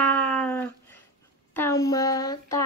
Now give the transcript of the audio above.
Tá.